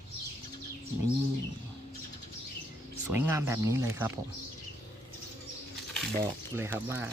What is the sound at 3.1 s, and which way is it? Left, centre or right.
Speech, centre.